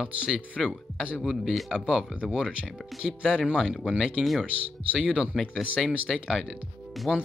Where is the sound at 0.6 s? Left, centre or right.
Centre.